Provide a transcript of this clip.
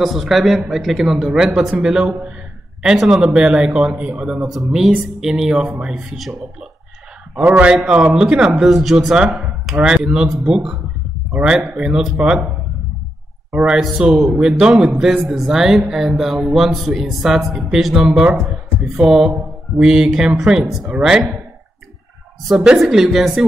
Subscribing by clicking on the red button below and turn on the bell icon in order not to miss any of my future upload. All right, looking at this jotter, all right, a notebook, all right, or a notepad. All right, so we're done with this design, and we want to insert a page number before we can print. All right, so basically you can see